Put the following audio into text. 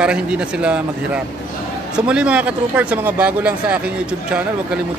Para hindi na sila maghirap. So muli mga katroopers, sa mga bago lang sa aking YouTube channel, huwag kalimutan